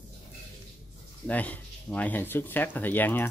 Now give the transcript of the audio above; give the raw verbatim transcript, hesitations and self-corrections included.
Đây, ngoại hình xuất sắc là thời gian nha.